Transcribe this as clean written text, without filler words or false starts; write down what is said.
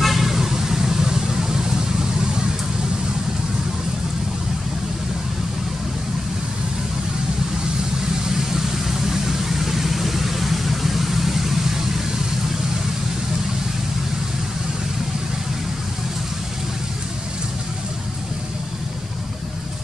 (no speech)